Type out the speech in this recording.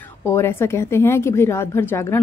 और ऐसा कहते हैं कि भाई रात भर जागरण।